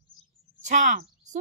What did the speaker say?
छान.